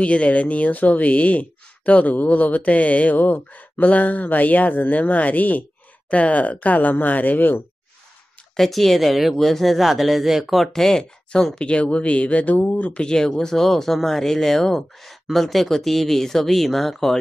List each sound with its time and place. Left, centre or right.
0.0 s speech: left
8.5 s speech: centre
9.4 s speech: centre
10.6 s speech: centre
11.6 s speech: left
12.6 s speech: left
12.9 s speech: centre